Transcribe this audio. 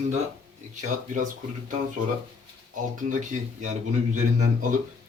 Kağıt biraz kuruduktan sonra altındaki, yani bunu üzerinden alıp.